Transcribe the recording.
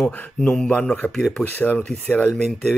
non vanno a capire poi se la notizia è realmente